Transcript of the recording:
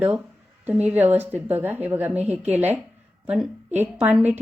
तुम्ही व्यवस्थित बघा. हे बघा, मी हे केलं आहे, पण एक पान मी.